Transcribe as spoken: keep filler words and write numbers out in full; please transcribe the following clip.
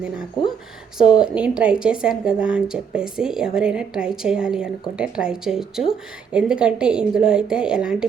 నాకు. సో నేను ట్రై చేశాను కదా అని చెప్పేసి ఎవరైనా ట్రై చేయాలి అనుకుంటే ట్రై చేయొచ్చు. ఎందుకంటే ఇందులో అయితే ఎలాంటి.